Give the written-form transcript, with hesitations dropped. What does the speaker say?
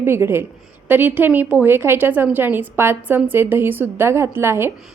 बिघडेल. तर इथे मी पोहे खायच्या चमच्यानीच 5 चमचे दहीसुद्धा घातलं आहे.